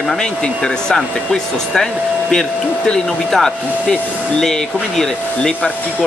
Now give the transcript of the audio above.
Estremamente interessante questo stand per tutte le novità, tutte le, come dire, le particolarità.